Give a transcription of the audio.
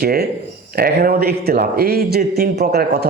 এখানের মধ্যে ইখতিলাফ, এই যে তিন প্রকারের কথা।